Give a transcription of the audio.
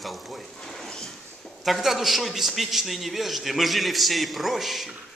Толпой. Тогда душой беспечной невежды мы жили все и проще.